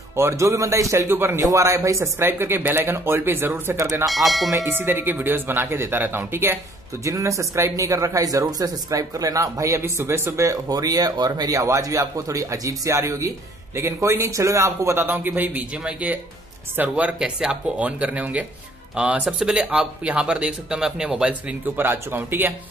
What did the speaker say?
और जो भी बंदा इस चैनल के ऊपर न्यू आ रहा है भाई, सब्सक्राइब करके bell icon all पे जरूर से कर देना। आपको मैं इसी तरीके के वीडियोस बना के देता रहता हूँ, ठीक है। तो जिन्होंने सब्सक्राइब नहीं कर रखा है जरूर से सब्सक्राइब कर लेना। भाई अभी सुबह सुबह हो रही है और मेरी आवाज भी आपको थोड़ी अजीब सी आ रही होगी, लेकिन कोई नहीं। चलो मैं आपको बताता हूँ कि भाई बीजीएमआई के सर्वर कैसे आपको ऑन करने होंगे। सबसे पहले आप यहाँ पर देख सकते हो मैं अपने मोबाइल स्क्रीन के ऊपर आ चुका हूँ, ठीक है।